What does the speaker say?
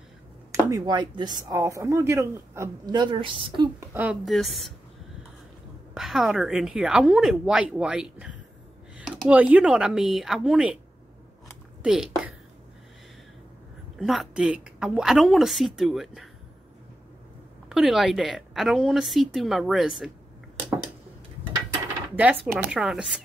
Let me wipe this off. I'm going to get another scoop of this powder in here. I want it white, white. Well, you know what I mean. I want it thick. Not thick. I don't want to see through it. Put it like that. I don't want to see through my resin. That's what I'm trying to say.